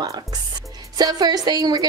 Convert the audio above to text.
Box. So first thing we're going